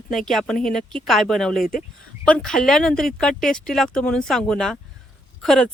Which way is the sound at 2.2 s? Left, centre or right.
Centre.